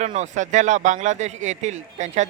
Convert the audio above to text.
मित्रांनो, सध्याला बांगलादेश येथील त्यांच्या.